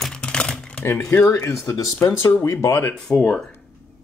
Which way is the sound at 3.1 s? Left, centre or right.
Left.